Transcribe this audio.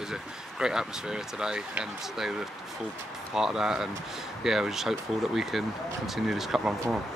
It was a great atmosphere today, and they were full part of that, and yeah, we're just hopeful that we can continue this cup run forward.